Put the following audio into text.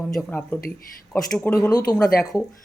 যখন আপলোড দিই, কষ্ট করে হলেও তোমরা দেখো।